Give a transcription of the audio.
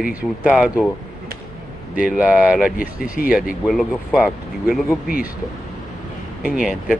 Risultato della radiestesia, di quello che ho fatto, di quello che ho visto. E niente, è